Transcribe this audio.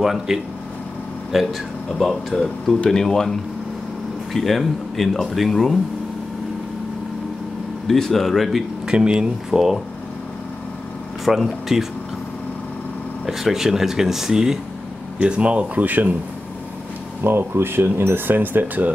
18 at about 2:21 p.m. in the operating room. This rabbit came in for front teeth extraction. As you can see, he has malocclusion in the sense that